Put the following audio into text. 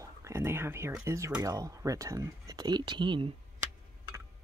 And they have here Israel written. It's 18.